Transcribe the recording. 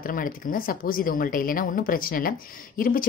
எடுத்துக்கோங்க. சப்போஸ் இது உங்கள்கிட்ட இல்லைன்னா ஒன்றும் பிரச்சனை இல்லை. இரும்பு.